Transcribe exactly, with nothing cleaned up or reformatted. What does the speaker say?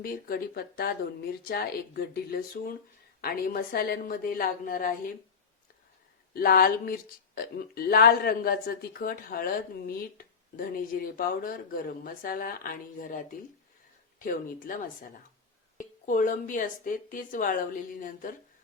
कढीपत्ता, दोन मिरच्या, एक गड्डी लसूण आणि मसाल्यांमध्ये लागणार आहे लाल मिरच, लाल रंगाचं तिखट, हळद, मीठ, धणे जिरे पावडर, गरम मसाला आणि घरातील ठेवणीतला मसाला. एक कोळंबी असते तीच वाळवलेली नंतर.